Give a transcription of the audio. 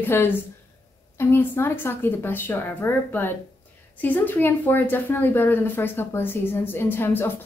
Because, I mean, it's not exactly the best show ever, but season 3 and 4 are definitely better than the first couple of seasons in terms of